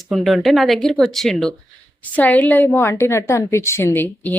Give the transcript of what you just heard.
చేసుకుంటుంటే నా దగ్గరికి వచ్చిండు. సైడ్లో ఏమో అంటినట్టు అనిపించింది.